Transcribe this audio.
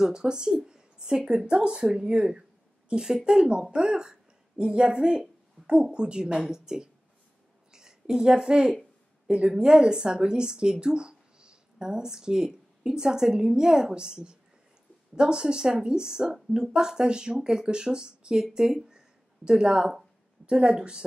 Autres aussi, c'est que dans ce lieu qui fait tellement peur, il y avait beaucoup d'humanité. Il y avait, et le miel symbolise ce qui est doux, hein, ce qui est une certaine lumière aussi. Dans ce service, nous partagions quelque chose qui était de la douceur.